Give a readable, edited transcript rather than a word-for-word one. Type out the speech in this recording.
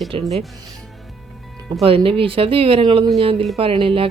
വെച്ചിട്ടുണ്ട്. അപ്പോൾ അതിന്റെ വിശദ വിവരങ്ങളൊന്നും ഞാൻ ഇതിൽ പറയണില്ല.